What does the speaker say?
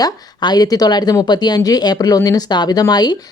1935 April 1-ന് സ്ഥാപിതമായി.